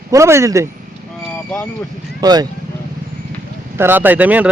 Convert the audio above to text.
कोणा पाहिजे ते? होय, तर आता इथं मेन.